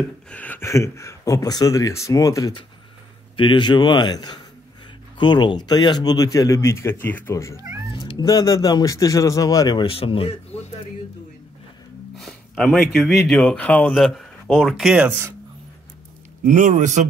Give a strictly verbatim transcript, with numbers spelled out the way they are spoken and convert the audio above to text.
О, посмотри, смотрит, переживает. Курл, да я ж буду тебя любить, как их тоже. Да-да-да, мы ж, ты же разговариваешь со мной. Dad, what are you doing? I make a video how the our cats nervous.